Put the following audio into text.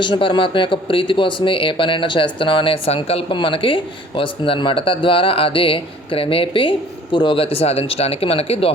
పరమాత్మ యొక్క ప్రీతి కోసమే ఏ పనైనా చేస్తున్నాం అనే సంకల్పం మనకి వస్తుందన్నమాట. తద్వారా అదే క్రమేపీ పురోగతి సాధించడానికి మనకి.